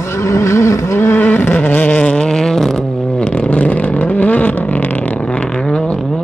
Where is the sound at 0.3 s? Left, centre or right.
Left.